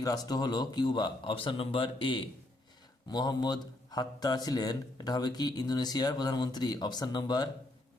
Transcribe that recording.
রাষ্ট্র হলো Cuba, option number A. Mohammad Hatta ছিলেন, এটা হবে কি ইন্দোনেশিয়ার প্রধানমন্ত্রী, অপশান নাম্বার।